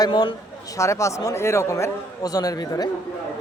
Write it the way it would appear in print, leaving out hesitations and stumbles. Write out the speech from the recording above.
মণ, 5.5 মণ এরকমের ওজনের ভিতরে।